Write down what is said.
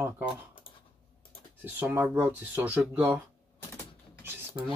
Encore. C'est sur ma road, c'est sur je go. Je sais.